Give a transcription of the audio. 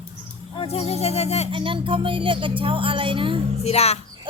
อ๋อใช่ใช่ใช่ใช่ใช่อันนั้นเขาไม่เรียกกระเช้าอะไรนะ สีดา